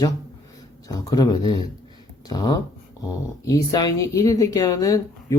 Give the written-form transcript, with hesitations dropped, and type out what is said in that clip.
자, 그러면은 자, 이 사인이 1이 되게 하는 요